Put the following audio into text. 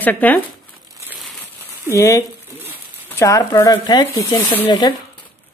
सकते हैं ये 4 प्रोडक्ट है किचन से रिलेटेड।